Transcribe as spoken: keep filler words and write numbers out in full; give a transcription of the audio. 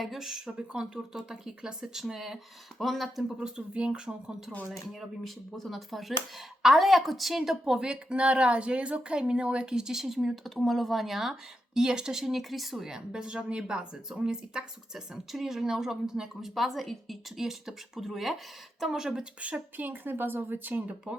Jak już robię kontur, to taki klasyczny, bo mam nad tym po prostu większą kontrolę i nie robi mi się błoto na twarzy, ale jako cień do powiek na razie jest ok. Minęło jakieś dziesięć minut od umalowania i jeszcze się nie krisuje, bez żadnej bazy, co u mnie jest i tak sukcesem. Czyli jeżeli nałożyłabym to na jakąś bazę i, i, i jeśli to przypudruję, to może być przepiękny bazowy cień do powiek.